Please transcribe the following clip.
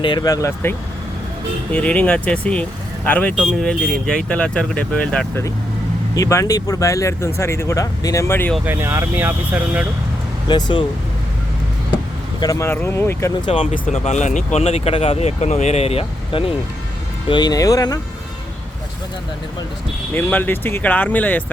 Air బ్యాగులు వస్తాయి. ఈ రీడింగ్ వచ్చేసి 69,000 తిరిగింది. జగిత్యాల వచ్చేవరకు 70,000 దాటుతుంది. ఈ బండి ఇప్పుడు బయలుదేరుతుంది సార్. ఇది కూడా దీని వెంబడి ఒక ఆయన ఆర్మీ ఆఫీసర్ ఉన్నాడు. ప్లస్ ఇక్కడ మన రూము ఇక్కడ నుంచే పంపిస్తున్న బండ్లన్నీ. కొన్నది ఇక్కడ కాదు, ఎక్కడో వేరే ఏరియా. కానీ ఈయన ఎవరన్నా? నిర్మల్ డిస్టిక్. నిర్మల్ డిస్టిక్. ఇక్కడ ఆర్మీలో చేస్తారు.